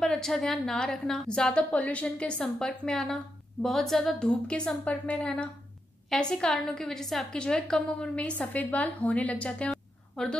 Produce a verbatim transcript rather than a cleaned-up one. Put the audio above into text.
पर अच्छा ध्यान ना रखना, ज़्यादा पॉल्यूशन के संपर्क में आना, बहुत ज़्यादा धूप के संपर्क में रहना, ऐसे कारणों की वजह से आपके जो है कम उम्र में ही सफ़ेद बाल होने लग जाते हैं। और।